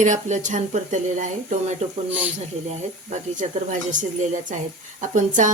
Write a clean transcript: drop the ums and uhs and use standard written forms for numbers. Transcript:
आपलं छान परतलेलं आहे, टोमॅटो पण मऊ झालेले आहेत, बाकीच्या तर भाज्या शिजलेल्याच आहेत. आपण.